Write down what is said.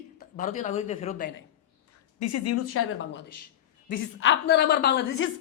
ভারতীয় নাগরিকদের ফেরত দেয় নাই। This is Yunus সাহেবের বাংলাদেশ, this is আপনার আমার বাংলাদেশ, this is.